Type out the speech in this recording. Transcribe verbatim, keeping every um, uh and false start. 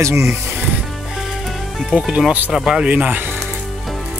Mais um, um pouco do nosso trabalho aí na,